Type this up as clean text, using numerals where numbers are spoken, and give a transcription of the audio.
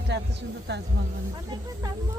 এত সুন্দর তাজমহল বানিয়েছে।